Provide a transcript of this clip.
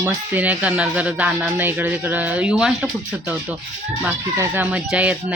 मस्ती नाही करणार, जरा जाणार नाही इकडे तिकडं. युवांशला खूप सतवतो, बाकी काय काय मज्जा येत नाही.